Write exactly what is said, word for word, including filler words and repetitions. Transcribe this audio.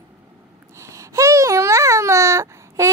Hey, Mama. Hey.